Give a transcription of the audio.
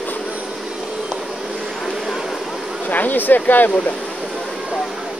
Shaheen se kaa boda.